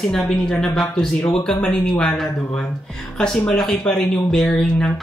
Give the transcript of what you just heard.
Sinabi nila na back to zero, huwag kang maniniwala doon. Kasi malaki pa rin yung bearing ng